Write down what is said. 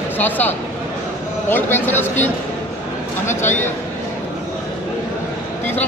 साथ साथ old pension scheme हमें चाहिए। तीसरा।